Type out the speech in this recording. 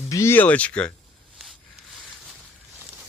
Белочка.